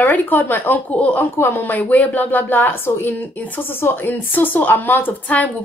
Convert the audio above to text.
I already called my uncle. Oh, uncle, I'm on my way, blah, blah, blah. So in so amount of time, we'll